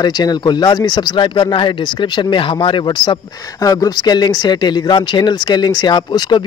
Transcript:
Channel को लाजमी subscribe करना है। डिस्क्रिप्शन में हमारे व्हाट्सअप ग्रुप्स के लिंक्स है, टेलीग्राम चैनल्स के लिंक्स है, आप उसको भी।